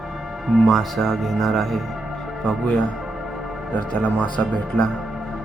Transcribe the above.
मासा घेणार आहे. बघूया जर त्याला मासा भेटला.